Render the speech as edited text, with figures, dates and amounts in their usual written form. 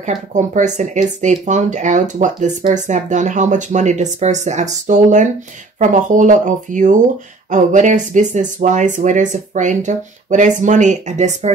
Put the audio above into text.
Capricorn person is, they found out what this person have done, how much money this person have stolen from a whole lot of you, whether it's business-wise, whether it's a friend, whether it's money, this person.